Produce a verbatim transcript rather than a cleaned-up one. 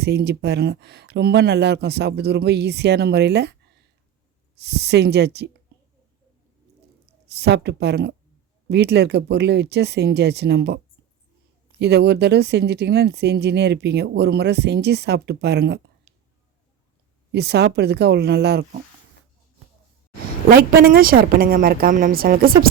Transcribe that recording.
செஞ்சு பாருங்கள், ரொம்ப நல்லாயிருக்கும் சாப்பிட்றதுக்கு. ரொம்ப ஈஸியான முறையில் செஞ்சாச்சு. சாப்பிட்டு பாருங்கள். வீட்டில் இருக்க பொருளை வச்சு செஞ்சாச்சு நம்ம. இதை ஒரு தடவை செஞ்சிட்டிங்கன்னா செஞ்சுனே இருப்பீங்க. ஒரு முறை செஞ்சு சாப்பிட்டு பாருங்கள். இது சாப்பிட்றதுக்கு அவ்வளோ நல்லாயிருக்கும். லைக் பண்ணுங்கள், ஷேர் பண்ணுங்கள், மறக்காமல் நம்ம சேனலுக்கு.